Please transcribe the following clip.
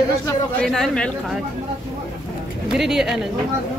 كاينه المعلقة، ديري لي أنا.